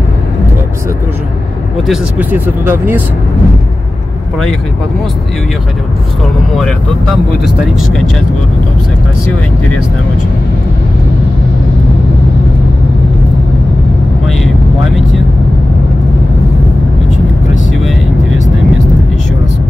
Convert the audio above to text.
Туапсе тоже. Вот если спуститься туда вниз, проехать под мост и уехать вот в сторону моря, то там будет историческая часть города Туапсе. Красивая, интересная очень. В моей памяти очень красивое, интересное место. Еще раз.